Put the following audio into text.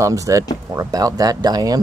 That were about that diameter.